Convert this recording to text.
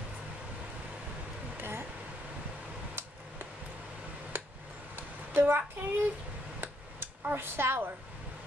Like that. The rock candies are sour.